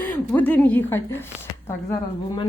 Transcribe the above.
Будемо їхати. Так, зараз, бо в мене.